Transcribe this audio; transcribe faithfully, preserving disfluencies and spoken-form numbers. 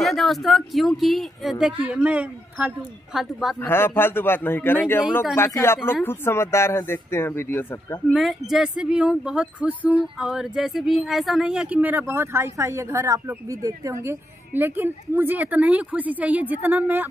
दोस्तों, क्योंकि देखिए मैं फालतू फालतू बात मत हाँ फालतू बात नहीं करेंगे हम लोग, बाकी आप लोग खुद समझदार हैं, देखते हैं वीडियो सबका। मैं जैसे भी हूँ बहुत खुश हूँ, और जैसे भी ऐसा नहीं है कि मेरा बहुत हाई फाई है घर, आप लोग भी देखते होंगे, लेकिन मुझे इतना ही खुशी चाहिए जितना मैं।